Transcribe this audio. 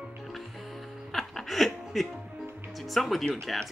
Dude, something with you and cats,